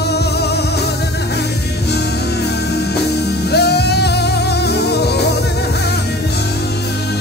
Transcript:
Lord in the house. Lord in the house.